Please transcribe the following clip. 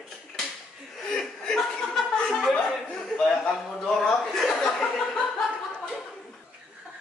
Banyakan mudorot.